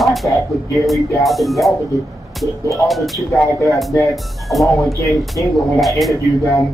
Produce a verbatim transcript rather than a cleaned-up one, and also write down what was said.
Contact with Gary Dowd and Melvin, the, the, the other two guys that I met, along with James Ingram when I interviewed them.